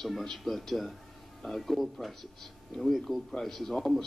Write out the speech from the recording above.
So much, but gold prices. You know, we had gold prices almost.